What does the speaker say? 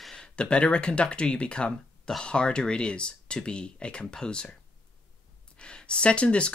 The better a conductor you become, the harder it is to be a composer. Set in this